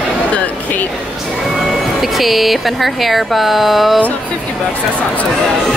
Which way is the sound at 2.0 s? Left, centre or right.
Centre.